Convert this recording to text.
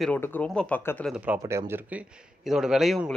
ரோட்டுக்கு ரொம்ப பக்கத்தில் இந்த ப்ராப்பர்ட்டி அமைஞ்சிருக்கு. இதோட விலையும் உங்களுக்கு.